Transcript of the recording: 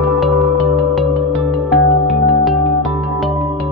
(no speech)